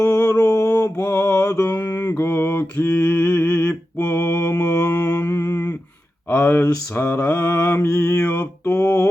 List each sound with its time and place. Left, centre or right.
0.0 s mantra: left
1.6 s mantra: left
4.6 s mantra: left
5.2 s humming: left
6.3 s mantra: left
8.2 s a sound: centre